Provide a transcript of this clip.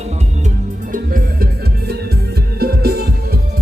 เลิศนะครับ